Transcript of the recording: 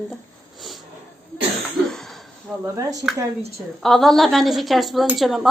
Vallahi ben şekerli içerim. Aa, vallahi ben de şekersiz falan içemem.